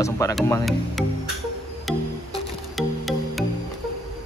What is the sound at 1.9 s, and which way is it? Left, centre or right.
Music, centre.